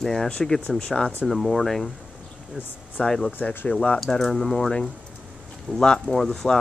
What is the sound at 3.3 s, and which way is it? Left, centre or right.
Speech, left.